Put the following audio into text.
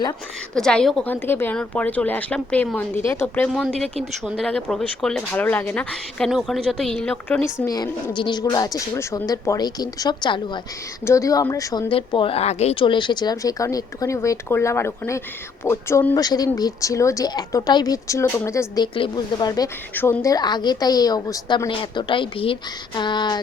তো যাই হোক, ওখান থেকে বেরোনোর পরে চলে আসলাম প্রেম মন্দিরে। তো প্রেম মন্দিরে কিন্তু সন্ধ্যের আগে প্রবেশ করলে ভালো লাগে না, কেন ওখানে যত ইলেকট্রনিক্স জিনিসগুলো আছে সেগুলো সন্ধ্যের পরেই কিন্তু সব চালু হয়। যদিও আমরা সন্ধ্যের পর আগেই চলে এসেছিলাম, সেই কারণে একটুখানি ওয়েট করলাম। আর ওখানে প্রচণ্ড সেদিন ভিড় ছিল, যে এতটাই ভিড় ছিল তোমরা জাস্ট দেখলেই বুঝতে পারবে। সন্ধ্যের আগে তাই এই অবস্থা, মানে এতটাই ভিড়।